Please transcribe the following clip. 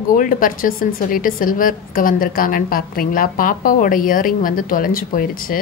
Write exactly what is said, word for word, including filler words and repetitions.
Gold பர்ச்சேஸ்ன்னு சொல்லிட்டு சில்வருக்கு வந்திருக்காங்கன்னு பார்க்குறீங்களா? பாப்பாவோட இயரிங் வந்து தொலைஞ்சு போயிடுச்சு.